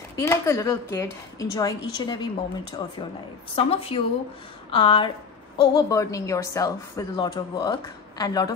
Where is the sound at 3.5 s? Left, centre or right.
Left.